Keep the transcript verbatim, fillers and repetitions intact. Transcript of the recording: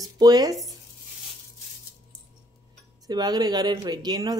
Después se va a agregar el relleno.